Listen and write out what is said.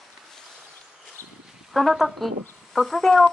その時、突然。